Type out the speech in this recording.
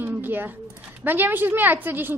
Będziemy się zmieniać co 10.